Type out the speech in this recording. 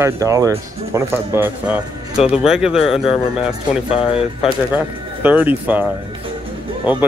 $5, 25 bucks off. So the regular Under Armour mask, 25, Project Rock, 35. Oh, but